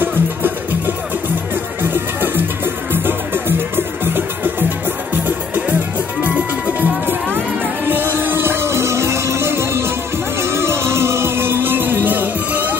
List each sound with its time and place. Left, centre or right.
0.0 s music: right